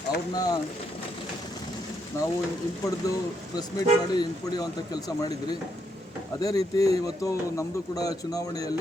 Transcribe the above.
ಅವ್ರನ್ನ ನಾವು ಹಿಂಪಡೆದು press meet ಮಾಡಿ ಹಿಂಪಡೆಯುವಂಥ ಕೆಲಸ ಮಾಡಿದ್ರಿ. ಅದೇ ರೀತಿ ಇವತ್ತು ನಮ್ಮದು ಕೂಡ ಚುನಾವಣೆಯಲ್ಲಿ.